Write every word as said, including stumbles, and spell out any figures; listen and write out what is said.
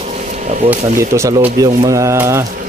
Tapos nandito sa loob yung mga